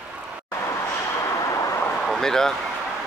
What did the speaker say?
Pues mira.